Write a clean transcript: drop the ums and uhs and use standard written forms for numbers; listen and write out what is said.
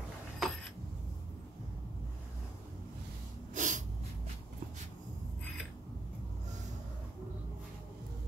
(no speech)